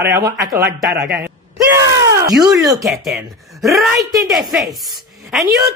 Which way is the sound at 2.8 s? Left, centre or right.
Centre.